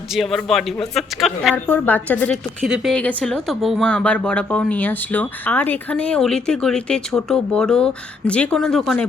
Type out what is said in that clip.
আবার body massage করে। তারপর বাচ্চাদের একটু খিদে পেয়ে গেছিলো, তো বৌমা আবার বড়াপাও নিয়ে আসলো। আর এখানে অলিতে গলিতে ছোট বড় যে কোনো দোকানে।